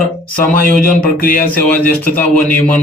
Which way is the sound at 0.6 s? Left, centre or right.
Left.